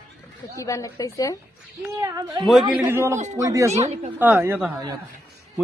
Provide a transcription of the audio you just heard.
তো কিবা লিখতেছে? মই কি লিখিছো অলপ কৈ দি আছো। ইয়াত আহা, ইয়াত আহা।